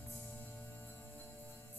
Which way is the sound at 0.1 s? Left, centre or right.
Left.